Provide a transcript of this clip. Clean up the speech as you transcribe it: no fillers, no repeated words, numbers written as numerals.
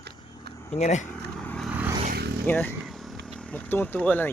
ഇങ്ങനെ ഇങ്ങനെ മുത്തു മുത്തു പോലെ.